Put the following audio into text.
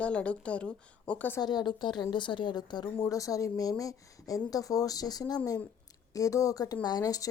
అడుగుతారు. ఒక్కసారి అడుగుతారు, రెండోసారి అడుగుతారు, మూడోసారి మేమే ఎంత ఫోర్స్ చేసినా మేము ఏదో ఒకటి మేనేజ్.